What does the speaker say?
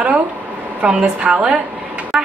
From this palette. I